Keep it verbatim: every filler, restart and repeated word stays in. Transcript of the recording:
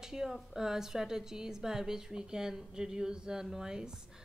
Of uh, strategies by which we can reduce the noise.